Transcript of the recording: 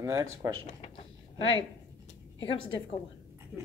The next question. All right, here comes a difficult one.